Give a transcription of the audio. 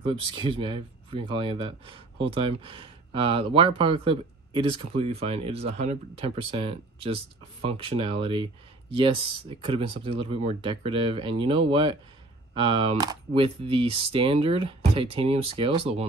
Clip, excuse me, I've been calling it that whole time. The wire pocket clip, it is completely fine. It is 110% just functionality. Yes, it could have been something a little bit more decorative. And you know what? With the standard titanium scales, the one